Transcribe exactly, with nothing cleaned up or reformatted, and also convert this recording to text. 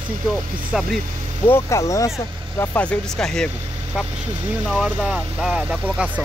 Assim que eu preciso abrir pouca lança para fazer o descarrego. Caprichozinho na hora da, da, da colocação.